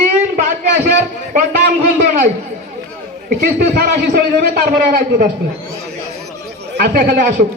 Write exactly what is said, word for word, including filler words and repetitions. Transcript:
বাড়ি আসার ওর নাম গন্ধ নাই। কিস্তি স্যার আসি চলে যাবে, তারপরে আর রাজ্য আসবে। আচ্ছা, খালি আসুক।